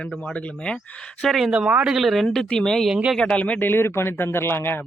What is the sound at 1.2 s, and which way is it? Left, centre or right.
Speech, centre.